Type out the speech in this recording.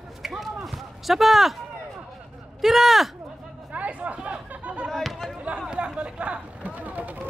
Isa pa! Tira!